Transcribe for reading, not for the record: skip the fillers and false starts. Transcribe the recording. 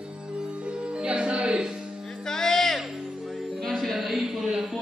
Ya sabes. Gracias ahí por el apoyo.